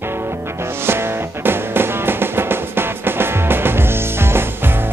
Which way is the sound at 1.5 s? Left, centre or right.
Right.